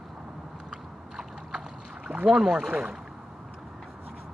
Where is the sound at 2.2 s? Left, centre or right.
Centre.